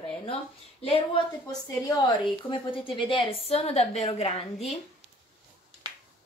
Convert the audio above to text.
Freno. Le ruote posteriori, come potete vedere, sono davvero grandi.